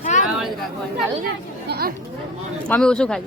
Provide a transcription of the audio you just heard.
Mummy ઓછું ખાજો.